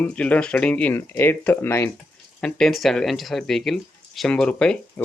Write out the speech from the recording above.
Children studying in eighth, ninth and 10th standard यांच्यासाठी देखील 100 रुपये.